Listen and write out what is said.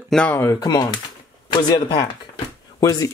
No, come on. Where's the other pack? Where's the...